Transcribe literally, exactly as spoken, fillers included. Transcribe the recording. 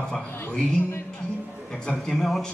Choinki, jak zamkniemy oczy.